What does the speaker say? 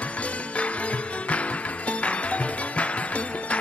(no speech)